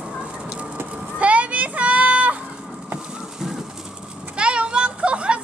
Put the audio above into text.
세비사! 나 요만큼.